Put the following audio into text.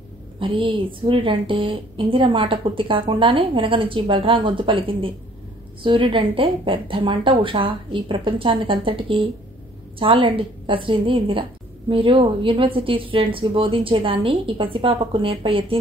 మరి సూర్యుడంటే? ఇందిర మాట పూర్తి కాకుండానే వెనక నుంచి బలరాం గొంతు పలికింది. సూర్యుడంటే పెద్ద మంట ఉషా ఈ ప్రపంచానికంతటికీ. చాలండి కసిరింది ఇందిర. మీరు యూనివర్సిటీ స్టూడెంట్స్కి బోధించేదాన్ని ఈ పసిపాపకు నేర్ప.